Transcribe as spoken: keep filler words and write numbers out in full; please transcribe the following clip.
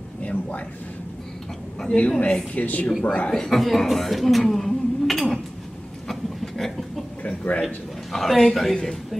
And wife. You may kiss your bride. Yes. All right. Okay. Congratulations. All right, Thank you. Thank you.